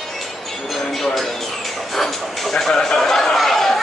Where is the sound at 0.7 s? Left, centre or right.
Centre.